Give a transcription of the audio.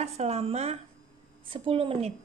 Selama 10 menit.